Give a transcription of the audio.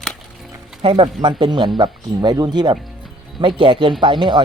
ให้แบบมันเป็นเหมือนแบบกิ่งวัยรุ่นที่แบบ ไม่แก่เกินไปไม่อ่อน